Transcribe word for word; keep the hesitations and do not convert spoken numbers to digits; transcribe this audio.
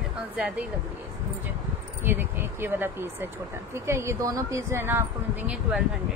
ज़्यादा ही लग रही है इसकी मुझे। ये देखें, एक ये वाला पीस है छोटा, ठीक है। ये दोनों पीस जो है ना आपको मिल जाएंगे ट्वेल्व हंड्रेड।